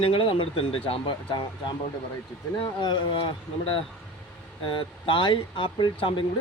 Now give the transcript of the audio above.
ഇനങ്ങൾ നമ്മുടെ അടുത്തുണ്ട്, ചാമ്പയുടെ വെറൈറ്റി. പിന്നെ നമ്മുടെ തായ് ആപ്പിൾ ചാമ്പയും കൂടി.